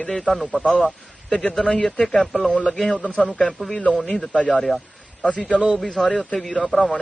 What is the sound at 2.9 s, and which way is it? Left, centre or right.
Speech, left.